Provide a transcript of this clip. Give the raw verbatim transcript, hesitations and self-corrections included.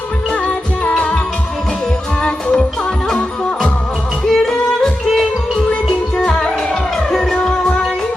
มันว่าจาให้พี่มาสู่ขอน้องก่อน ที่รักจริงและจริงใจ เธอรอไว้